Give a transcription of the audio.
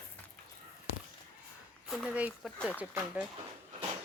പിന്നെ ദേ ഇപ്പുറത്ത് വെച്ചിട്ടുണ്ട്.